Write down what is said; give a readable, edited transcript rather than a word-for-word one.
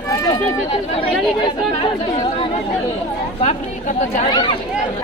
बाप रे, कत।